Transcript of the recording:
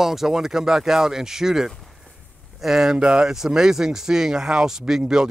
So I wanted to come back out and shoot it. And it's amazing seeing a house being built.